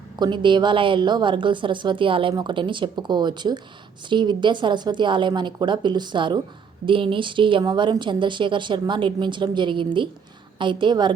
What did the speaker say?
కొన్ని దేవాలయాల్లో వర్గల్ సరస్వతి ఆలయం ఒకటని చెప్పుకోవచ్చు. శ్రీ విద్యా సరస్వతి ఆలయం అని కూడా పిలుస్తారు. దీనిని శ్రీ యమవరం చంద్రశేఖర్ శర్మ నిర్మించడం జరిగింది. అయితే.